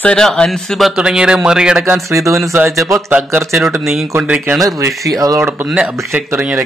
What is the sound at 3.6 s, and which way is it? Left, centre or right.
Speech, centre.